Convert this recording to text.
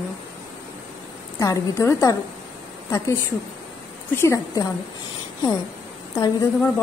তার ভিতরে তাকে খুশি রাখতে হবে। হ্যাঁ, তার ভিতরে তোমার।